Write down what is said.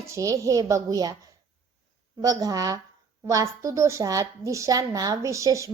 हे बघूया. बघा, वास्तुदोषात दिशांना विशेष.